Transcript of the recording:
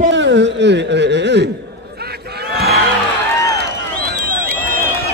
Hey.